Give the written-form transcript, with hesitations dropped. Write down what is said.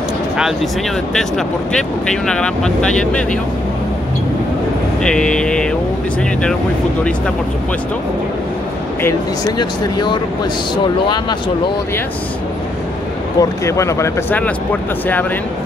al diseño de Tesla. ¿Por qué? Porque hay una gran pantalla en medio. Un diseño interior muy futurista, por supuesto. El diseño exterior, pues solo amas o lo odias. Porque, bueno, para empezar, las puertas se abren.